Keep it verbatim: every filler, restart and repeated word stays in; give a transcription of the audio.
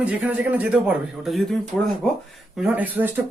যেখানে যেখানে যেতেও পারবে। ওটা যদি তুমি পরে থাকো, তুমি যখন এক্সারসাইজটা।